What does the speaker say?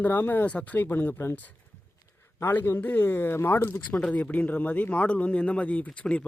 மறந்துடாமல் சப்ஸ்கிரைப் பண்ணுங்கள் ஃப்ரெண்ட்ஸ். நாளைக்கு வந்து மாடல் ஃபிக்ஸ் பண்ணுறது எப்படின்ற மாதிரி, மாடல் வந்து எந்த மாதிரி ஃபிக்ஸ் பண்ணியிருப்பாங்க.